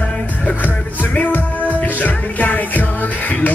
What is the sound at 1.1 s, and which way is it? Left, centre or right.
Music, left.